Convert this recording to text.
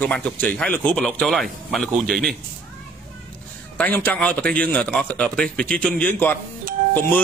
បានជោគជ័យហើយលោកគ្រូប្រឡូកចូលហើយបានលោកគ្រូនិយាយនេះតែខ្ញុំចង់ឲ្យប្រទេសយើងទាំងអស់ប្រទេសប្រជាជនយើងគាត់កុំមើល។